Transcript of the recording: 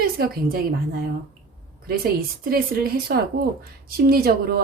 스트레스가 굉장히 많아요. 그래서 이 스트레스를 해소하고 심리적으로